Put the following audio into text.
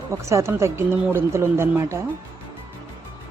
1% తగ్గింది, మూడింతలు ఉందన్నమాట.